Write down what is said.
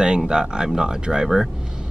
Saying that I'm not a driver.